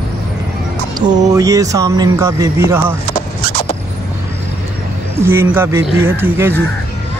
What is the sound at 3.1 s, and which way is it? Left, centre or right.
Vehicle, centre.